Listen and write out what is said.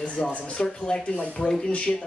This is awesome. I start collecting like broken shit that